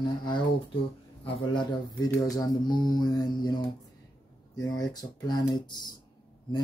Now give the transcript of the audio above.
I hope to have a lot of videos on the moon and, you know, exoplanets.